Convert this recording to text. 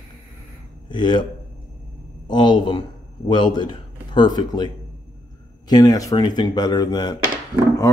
Yep, all of them welded perfectly. Can't ask for anything better than that.